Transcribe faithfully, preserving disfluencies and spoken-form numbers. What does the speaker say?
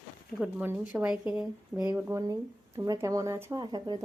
Good morning সবাইকে, very good morning. তোমরা কেমন আছো? আশা করি।